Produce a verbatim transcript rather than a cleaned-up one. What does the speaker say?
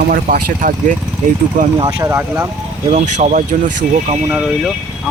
আমার পাশে থাকবে, এইটুকু আমি আশা রাখলাম এবং সবার জন্য শুভকামনা রইল।